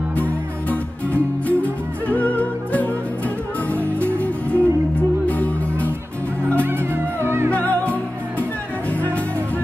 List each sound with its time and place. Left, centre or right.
0.2 s music: left
6.6 s music: right
7.5 s music: left